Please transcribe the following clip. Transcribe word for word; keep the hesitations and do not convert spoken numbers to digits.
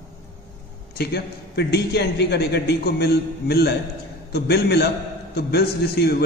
ठीक है। फिर डी की एंट्री करेगा, डी को मिल मिल रहा है तो बिल मिला तो बिल्स रिसीवेबल।